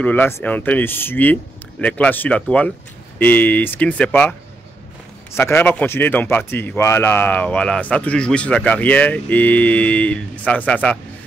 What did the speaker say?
Lolas est en train de suer les classes sur la toile. Et ce qu'il ne sait pas, sa carrière va continuer d'en partie. Voilà. Ça a toujours joué sur sa carrière et ça.